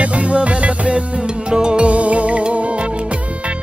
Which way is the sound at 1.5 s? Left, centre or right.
Right.